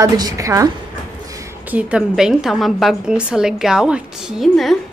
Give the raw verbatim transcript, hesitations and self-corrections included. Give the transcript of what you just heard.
Lado de cá, que também tá uma bagunça legal aqui, né?